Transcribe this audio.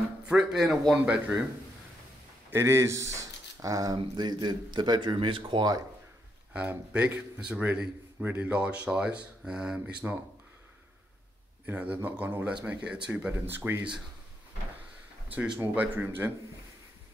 For it being a one bedroom, it is the bedroom is quite big. It's a really, really large size. It's not, you know, they've not gone, oh, let's make it a two bed and squeeze two small bedrooms in.